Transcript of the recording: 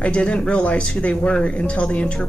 I didn't realize who they were until the interpreter.